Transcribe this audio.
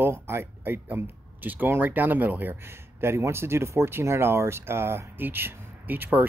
I'm just going right down the middle here, that he wants to do the $1,400 each person.